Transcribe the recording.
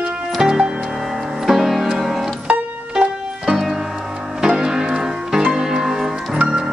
(no speech)